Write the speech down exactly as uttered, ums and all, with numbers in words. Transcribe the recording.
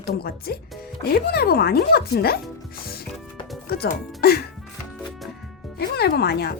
것 같지? 일본 앨범 아닌 것 같은데? 그죠? 일본 앨범 아니야.